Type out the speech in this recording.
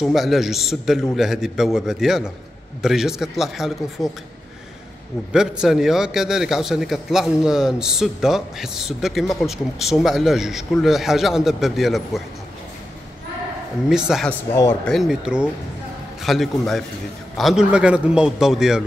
على جوج، السده الأولى هذه البوابة ديالها، الدريجات كتطلع بحالكم فوقي، والباب الثانية كذلك عاوتاني كتطلع السده، حيت السده كما قلت لكم مقسومة على جوج، كل حاجة عندها الباب ديالها بوحدها. المساحة 47 متر. خليكم معايا في الفيديو. عنده المكانة الماء والضوء ديالو.